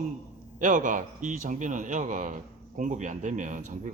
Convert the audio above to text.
에어가 이 장비는 에어가 공급이 안 되면 장비가.